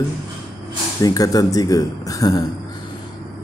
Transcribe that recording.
Tingkatan 3.